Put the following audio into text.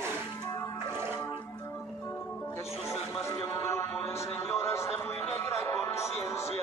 Jesús es más que un grupo de señoras de muy negra conciencia.